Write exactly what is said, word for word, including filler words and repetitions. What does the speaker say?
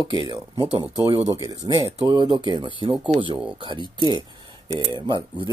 時計を、元の東洋時計ですね。東洋時計の日野工場を借りて、えー、まあ、腕